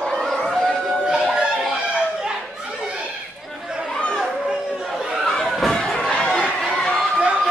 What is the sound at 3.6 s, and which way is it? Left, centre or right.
Chatter, centre.